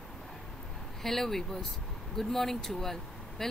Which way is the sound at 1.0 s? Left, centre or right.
Centre.